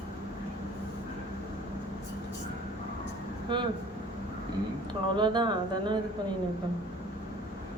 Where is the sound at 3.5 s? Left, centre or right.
Centre.